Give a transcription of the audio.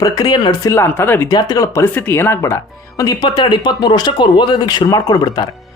ಪ್ರಕ್ರಿಯೆ ನಡೆಸಿಲ್ಲ ಅಂತಂದ್ರೆ ವಿದ್ಯಾರ್ಥಿಗಳ ಪರಿಸ್ಥಿತಿ ಏನಾಗ್ಬೇಡ. ಒಂದು 22-23 ವರ್ಷಕ್ಕೆ ಅವ್ರು ಓದೋದಕ್ಕೆ ಶುರು ಮಾಡ್ಕೊಂಡು ಬಿಡ್ತಾರೆ.